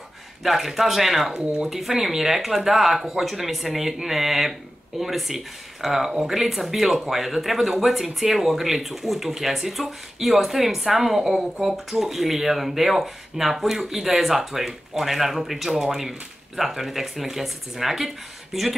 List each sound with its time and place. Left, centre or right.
0.4 s speech: centre